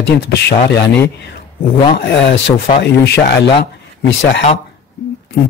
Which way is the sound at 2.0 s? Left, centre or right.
Left.